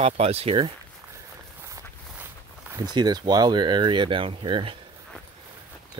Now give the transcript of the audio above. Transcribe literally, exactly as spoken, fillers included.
Pawpaws here. You can see this wilder area down here.